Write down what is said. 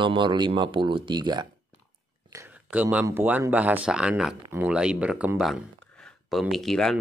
Nomor 53. Kemampuan bahasa anak mulai berkembang. Pemikiran.